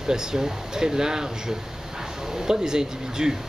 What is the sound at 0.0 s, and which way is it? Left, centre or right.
Speech, centre.